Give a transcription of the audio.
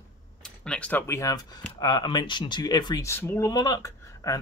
Next up we have a mention to every smaller monarch and